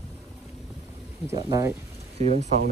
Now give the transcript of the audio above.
Dạ, đấy, phía đằng sau.